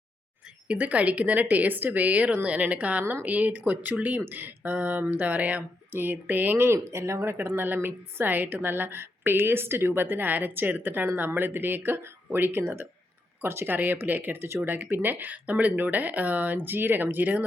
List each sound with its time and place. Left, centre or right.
0.4 s a woman's voice: right
6.9 s a woman's voice: right